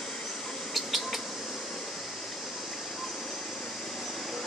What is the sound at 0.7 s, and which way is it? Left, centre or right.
Bird, centre.